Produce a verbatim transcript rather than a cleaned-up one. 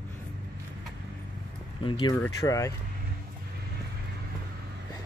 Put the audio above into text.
I'm gonna give her a try.